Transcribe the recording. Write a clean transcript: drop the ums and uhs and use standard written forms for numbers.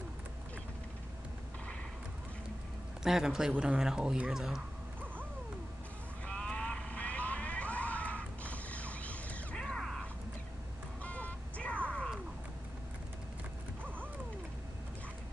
I haven't played with him in a whole year though.